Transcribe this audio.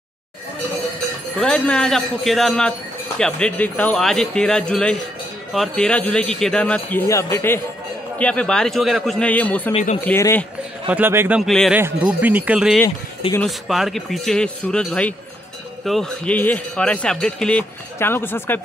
तो गाइस मैं आज आपको केदारनाथ के अपडेट देखता हूँ। आज है 13 जुलाई और 13 जुलाई की केदारनाथ की यही अपडेट है कि यहाँ पे बारिश वगैरह कुछ नहीं है, मौसम एकदम क्लियर है, मतलब एकदम क्लियर है, धूप भी निकल रही है, लेकिन उस पहाड़ के पीछे है सूरज भाई। तो यही है। और ऐसे अपडेट के लिए चैनल को सब्सक्राइब।